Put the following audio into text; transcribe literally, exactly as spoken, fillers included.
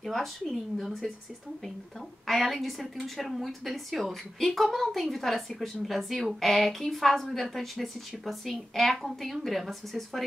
Eu acho lindo, eu não sei se vocês estão vendo, então. Aí, além disso, ele tem um cheiro muito delicioso. E como não tem Victoria's Secret no Brasil, é, quem faz um hidratante desse tipo assim é a Contém um Grama. Se vocês forem